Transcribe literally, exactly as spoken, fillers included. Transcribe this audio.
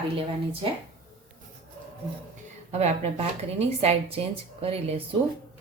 લેવાની છે. હવે આપણે ભાખરીની સાઈડ ચેન્જ કરી લેશું.